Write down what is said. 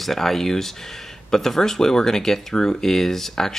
That I use. But the first way we're going to get through is actually